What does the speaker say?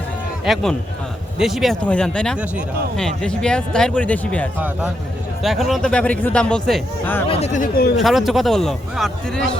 এক মন। দেশি পেঁয়াজ তো ভাইজান, তাই না? হ্যাঁ, দেশি পেঁয়াজ, তাহিরপুরি দেশি পেঁয়াজ। তো এখন পর্যন্ত ব্যাপারী কিছু দাম বলছে? সর্বোচ্চ কত বললো? 38।